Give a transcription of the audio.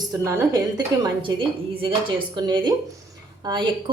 ఇస్తున్నాను. హెల్త్కి మంచిది, ఈజీగా చేసుకునేది. ఎక్కువ.